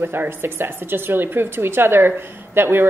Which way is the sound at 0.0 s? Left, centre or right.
Right.